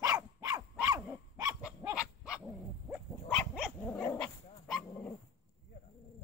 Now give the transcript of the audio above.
(no speech)